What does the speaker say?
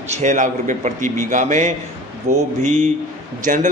6 लाख रुपए प्रति बीघा में, वो भी जनरल।